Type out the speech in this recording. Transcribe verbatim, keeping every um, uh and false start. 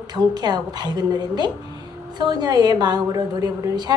경쾌하고 밝은 노래인데 소녀의 마음으로 노래 부르는.